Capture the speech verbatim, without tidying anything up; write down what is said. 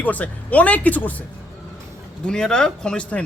করছে, অনেক কিছু করছে। দুনিয়াটা ক্ষণস্থায়ী।